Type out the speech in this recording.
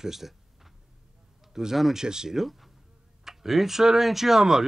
Ինչպես թե։ Դու Զանուն չես սիրում։ Ինչ սերը ինչի համար։